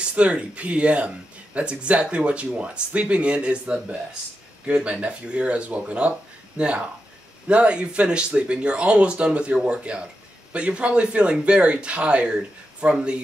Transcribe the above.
6:30 p.m. That's exactly what you want. Sleeping in is the best. Good, my nephew here has woken up. Now that you've finished sleeping, you're almost done with your workout. But you're probably feeling very tired from the